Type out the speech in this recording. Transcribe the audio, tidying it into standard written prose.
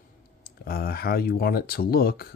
how you want it to look.